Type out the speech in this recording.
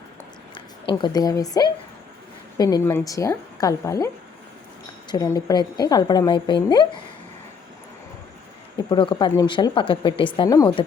ఇంకొద్దిగా వేసి పిండిని మంచిగా కలపాలి. చూడండి, ఇప్పుడైతే కలపడం అయిపోయింది. ఇప్పుడు ఒక 10 నిమిషాలు పక్కకు పెట్టేస్తాను మూత.